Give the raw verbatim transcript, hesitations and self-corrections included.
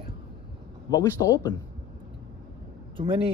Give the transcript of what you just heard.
But we still open. Too many.